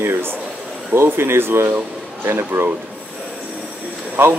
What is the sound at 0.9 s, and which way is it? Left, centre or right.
Speech, right.